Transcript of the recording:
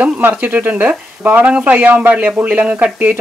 മറിച്ചിട്ടിട്ടുണ്ട്. ഒരുപാടങ്ങ് ഫ്രൈ ആവാൻ പാടില്ല, അപ്പോൾ ഉള്ളിലങ്ങ് കട്ടിയായിട്ട്.